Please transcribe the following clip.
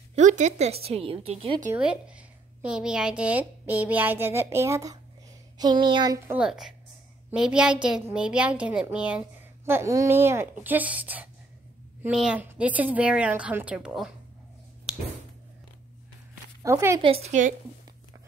Who did this to you? Did you do it? Maybe I did. Maybe I did it, man. Hey, man, look. Maybe I did. Maybe I didn't, man. But, man, just... Man, this is very uncomfortable. Okay, Biscuit.